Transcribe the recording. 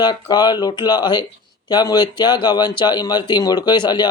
काळ लोटला आहे. त्यामुळे त्या गावांच्या इमारती मोडकळीस आल्या.